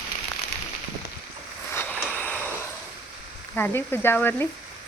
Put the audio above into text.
झाली पूजा आवरली.